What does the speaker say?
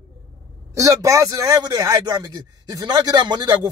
It's embarrassing. I don't even dey hide am again. If you not give them money, they go.